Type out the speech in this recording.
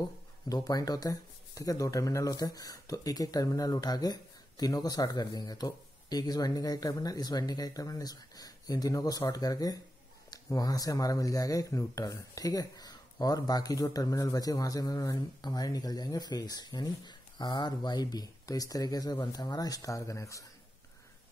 दो पॉइंट होते हैं, ठीक है, दो टर्मिनल होते हैं, तो एक एक टर्मिनल उठा के तीनों को शॉर्ट कर देंगे। तो एक इस वाइंडिंग का एक टर्मिनल, इस वाइंडिंग का एक टर्मिनल, इस इन तीनों को शॉर्ट करके वहां से हमारा मिल जाएगा एक न्यूट्रल, ठीक है। और बाकी जो टर्मिनल बचे वहां से हमारे निकल जाएंगे फेस, यानी RYB। तो इस तरीके से बनता है हमारा स्टार कनेक्शन।